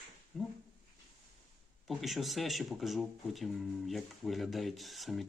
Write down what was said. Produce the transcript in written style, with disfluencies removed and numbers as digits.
Ну, поки що все, ще покажу потім, як виглядають самі.